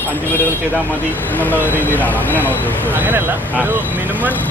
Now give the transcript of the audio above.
5 വീടുകൾ ചെയ്താൽ മതി എന്നുള്ള രീതിയിലാണ്, അങ്ങനെയാണോ ഉദ്ദേശിച്ചത്? അങ്ങനെയല്ല, ഒരു മിനിമം.